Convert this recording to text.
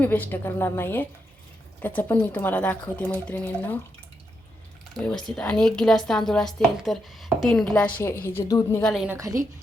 मी waste करणार नाही आहे, त्याचं पण मी तुम्हाला दाखवते मैत्रिणींना व्यवस्थित. आणि एक गिलास तांदूळ असतील तर 3 गिलास हे जे दूध निघालं आहे ना खाली.